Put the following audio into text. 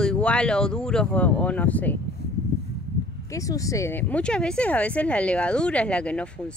Igual o duros o no sé. ¿Qué sucede? Muchas veces, a veces la levadura es la que no funciona.